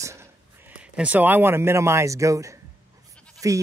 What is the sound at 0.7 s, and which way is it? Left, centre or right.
Speech, centre.